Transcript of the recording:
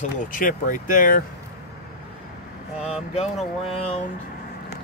A little chip right there. I'm going around.